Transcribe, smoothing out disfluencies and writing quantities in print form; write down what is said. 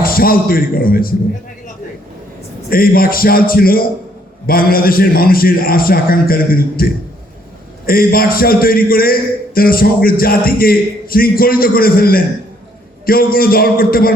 বাকশাল তৈরি করা হয়েছিল। এই বাকশাল ছিল বাংলাদেশের মানুষের আশা আকাঙ্ক্ষার বিরুদ্ধে। এই বাকশাল তৈরি করে তারা সমগ্র জাতিকে শৃঙ্খলিত করে ফেললেন। কেউ কোনো দল করতে পারবে।